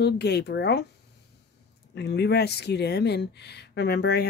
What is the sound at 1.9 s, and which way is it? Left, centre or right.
Speech, left.